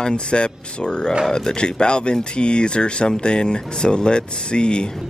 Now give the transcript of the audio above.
Concepts or the J Balvin tees or something. So let's see.